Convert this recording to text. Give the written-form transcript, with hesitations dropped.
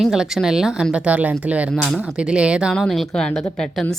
Collection എല്ലാം 56 ലെങ്ത്തിൽ വരുന്നതാണ്. അപ്പോൾ ഇതിൽ ഏതാണോ നിങ്ങൾക്ക് വേണ്ടത് പെട്ടെന്ന്.